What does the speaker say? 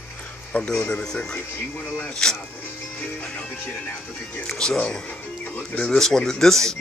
I'm doing anything. So then this one, this.